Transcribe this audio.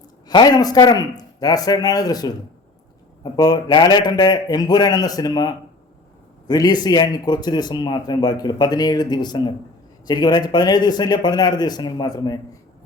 Hi, നമസ്കാരം. ദാസേട്ടനാണ് തൃശ്ശൂരിൽ നിന്ന്. അപ്പോൾ ലാലേട്ടന്റെ എമ്പുരാൻ എന്ന സിനിമ റിലീസ് ചെയ്യാൻ കുറച്ച് ദിവസം മാത്രമേ ബാക്കിയുള്ളൂ. 17 ദിവസങ്ങൾ. ശരിക്കും പറഞ്ഞാൽ 17 ദിവസമില്ല, 16 ദിവസങ്ങൾ മാത്രമേ.